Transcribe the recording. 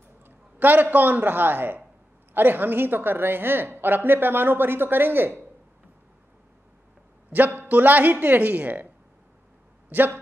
कर कौन रहा है? अरे हम ही तो कर रहे हैं और अपने पैमानों पर ही तो करेंगे। जब तुला ही टेढ़ी है, जब